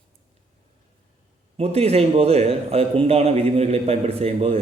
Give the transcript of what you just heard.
முத்திரை செய்யும்போது அதற்குண்டான விதிமுறைகளை பயன்படுத்தி செய்யும்போது.